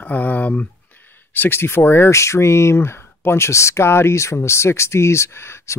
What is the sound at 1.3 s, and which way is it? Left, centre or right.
Speech, left.